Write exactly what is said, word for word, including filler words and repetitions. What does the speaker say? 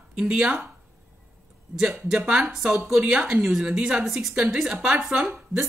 India, J- Japan, South Korea and New Zealand. These are the six countries apart from this.